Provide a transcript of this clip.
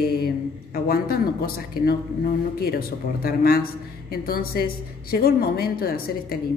Aguantando cosas que no quiero soportar más. Entonces llegó el momento de hacer esta limpieza.